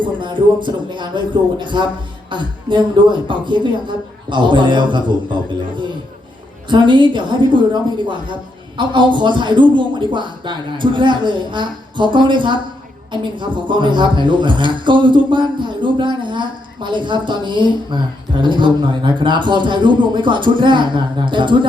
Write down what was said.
คนมาร่วมสนุกในงานไหว้ครูนะครับอ่ะเนื่องด้วยเป่าเค้กหรือยังครับ เป่าไปแล้วครับผมเป่าไปแล้ว โอเคคราวนี้เดี๋ยวให้พี่ปุ้ยร้องเพลงดีกว่าครับ เอาขอถ่ายรูปรวมก่อนดีกว่า ได้ได้ ชุดแรกเลยอ่ะขอกล้องด้วยครับแอดมินครับขอกล้องด้วยครับ ถ่ายรูปหน่อยฮะ กล้องทุกบ้านถ่ายรูปได้นะฮะมาเลยครับตอนนี้ มาถ่ายรูปรวมหน่อยนะครับ ขอถ่ายรูปรวมไว้ก่อนชุดแรก ได้ได้ แต่ชุด